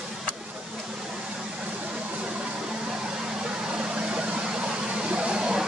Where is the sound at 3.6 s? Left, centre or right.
Right.